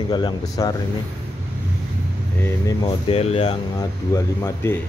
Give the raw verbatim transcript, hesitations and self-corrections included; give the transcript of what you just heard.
Tinggal yang besar ini. Ini model yang dua puluh lima D.